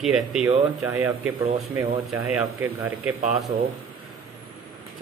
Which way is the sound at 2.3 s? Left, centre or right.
Centre.